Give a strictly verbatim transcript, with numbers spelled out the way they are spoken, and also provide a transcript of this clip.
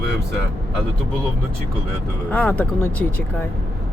Дивився, але то було вночі, коли я дивився. А, так вночі, чекай.